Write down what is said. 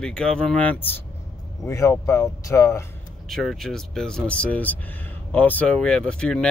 Governments. We help out churches, businesses. Also, we have a few